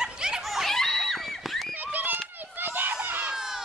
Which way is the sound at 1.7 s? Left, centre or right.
Right.